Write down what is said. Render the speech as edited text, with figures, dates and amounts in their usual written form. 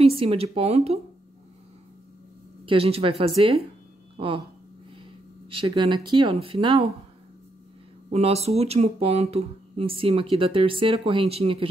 Em cima de ponto, que a gente vai fazer, ó, chegando aqui, ó, no final, o nosso último ponto em cima aqui da terceira correntinha que a